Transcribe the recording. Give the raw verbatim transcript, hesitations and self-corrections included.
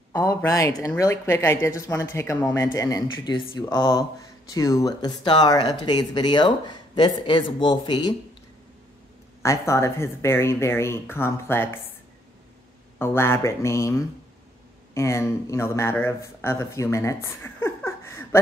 All right, and really quick, I did just want to take a moment and introduce you all to the star of today's video. This is Wolfie. I thought of his very, very complex, elaborate name in, you know, the matter of, of a few minutes. But